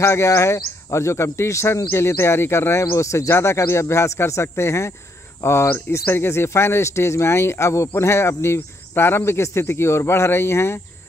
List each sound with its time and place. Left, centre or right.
0.0 s speech: left